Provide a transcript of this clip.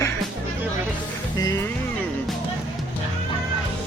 อืม